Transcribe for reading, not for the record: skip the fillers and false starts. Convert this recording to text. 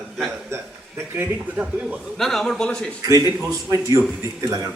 The credit, তুমি বলো। না না, আমার বলা শেষ। Credit goes to my DOP, দেখতে লাগার।